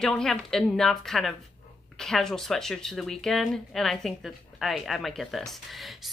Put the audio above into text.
Don't have enough kind of casual sweatshirts for the weekend, and I think that I might get this.